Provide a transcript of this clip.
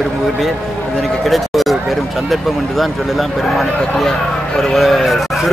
விரும்புகின்றேன். அது எனக்கு கிடைச்ச ஒரு பெரும் சந்தர்ப்பம் என்று தான் சொல்லலாம். பெருமானை பற்றிய ஒரு.